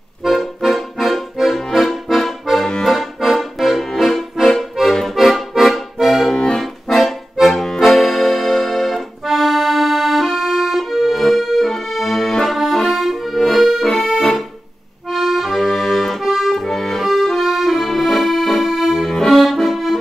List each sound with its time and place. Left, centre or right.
0.2 s accordion: centre
6.2 s accordion: centre
6.6 s accordion: centre
15.0 s accordion: centre
19.0 s accordion: centre
19.3 s accordion: centre